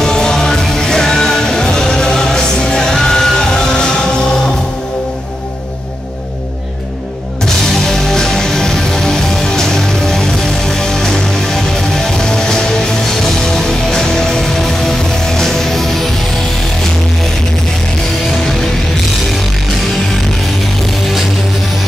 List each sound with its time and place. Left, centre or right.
0.0 s music: centre
7.4 s music: centre